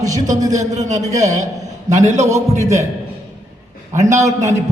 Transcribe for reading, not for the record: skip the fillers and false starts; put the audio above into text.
ಖುಷಿ ತಂದಿದೆ ಅಂದರೆ ನನಗೆ, ನಾನೆಲ್ಲ ಹೋಗ್ಬಿಟ್ಟಿದ್ದೆ. ಅಣ್ಣ ಅವ್ರು ನಾನು.